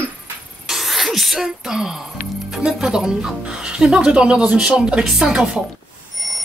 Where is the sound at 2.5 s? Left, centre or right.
Centre.